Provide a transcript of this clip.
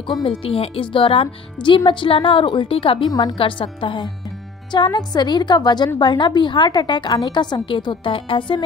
को मिलती हैं। इस दौरान जी मचलाना और उल्टी का भी मन कर सकता है। अचानक शरीर का वजन बढ़ना भी हार्ट अटैक आने का संकेत होता है। ऐसे में